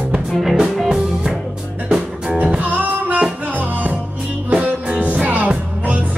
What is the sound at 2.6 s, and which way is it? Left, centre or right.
Music, right.